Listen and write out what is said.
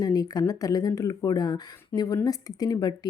నీ కన్న తల్లిదండ్రులు కూడా నువ్వున్న స్థితిని బట్టి.